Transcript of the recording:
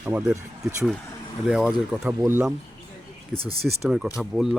আমাদের কিছু রেওয়াজের কথা বললাম, কিছু সিস্টেমের কথা বললাম।